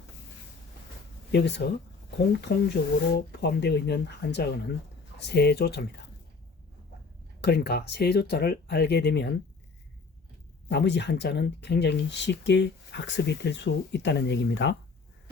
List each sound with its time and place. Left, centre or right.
1.3 s speech: left
7.4 s speech: left
10.7 s speech: left